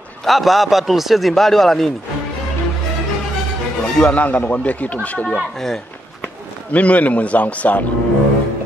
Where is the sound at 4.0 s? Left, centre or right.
Left.